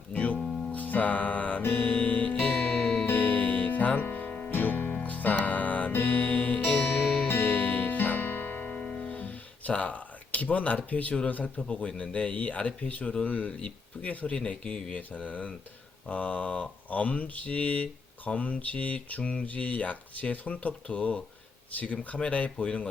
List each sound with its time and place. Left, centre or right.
0.1 s music: left; by 3.1 s centre
3.1 s music: left
4.5 s music: left
11.5 s speech: left
14.3 s speech: centre